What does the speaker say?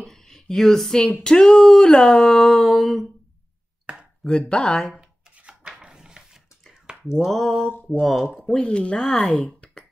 You sing too long. Goodbye. Walk, walk, we like.